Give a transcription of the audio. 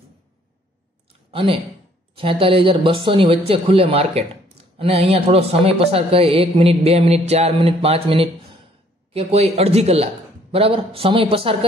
અને 46,200ની વચ્ચે ખુલે માર્કેટ અને અહીંયા થોડો સમય પસાર કરે, 1 minute, 2 minute, 4 minute, 5 minute કે કોઈ અડધી કલાક, બરાબર, સમય પસાર કરે.